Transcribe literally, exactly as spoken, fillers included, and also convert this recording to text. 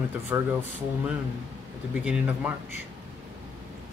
With the Virgo full moon at the beginning of March.